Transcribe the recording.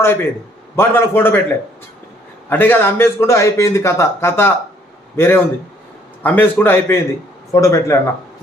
అయిపోయింది. బట్ మనకు ఫోటో పెట్టలే. అంటే కదా అమ్మేసుకుంటూ అయిపోయింది కథ. కథ వేరే ఉంది, అమ్మేసుకుంటూ అయిపోయింది, ఫోటో పెట్టలే అన్న.